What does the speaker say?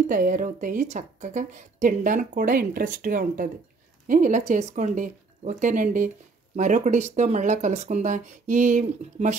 తయారవుతాయి. చక్కగా తినడానికి కూడా ఇంట్రెస్ట్గా ఉంటుంది. ఇలా చేసుకోండి. ఓకేనండి, మరొక డిష్తో మళ్ళీ కలుసుకుందాం. ఈ.